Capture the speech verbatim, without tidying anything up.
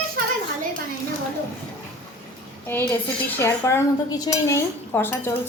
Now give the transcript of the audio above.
সবাই ভালোই বানায় না বলো? এই রেসিপি শেয়ার করার মতো কিছুই নেই, কষা চলছে।